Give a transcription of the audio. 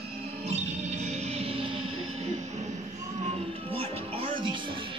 What are these things?